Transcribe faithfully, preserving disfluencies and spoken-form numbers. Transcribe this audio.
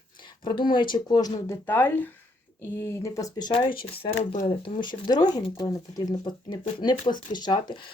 Продумуючи кожну деталь і не поспішаючи, все робили. Тому що в дорогі ніколи не потрібно не поспішати.